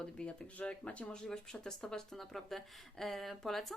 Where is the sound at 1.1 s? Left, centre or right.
Centre.